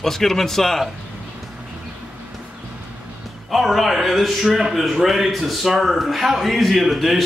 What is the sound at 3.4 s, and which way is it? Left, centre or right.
A man's voice, centre.